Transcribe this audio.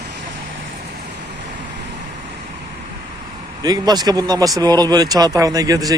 Diyor ki başka bundan başka bir horoz böyle Çağatay hayvanına girecek.